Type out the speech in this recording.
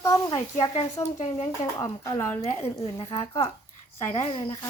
ต้มไข่เจียวแกงส้มแกงเลี้ยงแกงอ่อมเกาเหลาและอื่นๆนะคะ ก็ใส่ได้เลยนะคะ